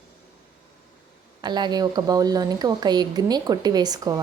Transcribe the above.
అలాగే ఒక బౌల్లోనికి ఒక ఎగ్ని కొట్టి వేసుకోవాలి.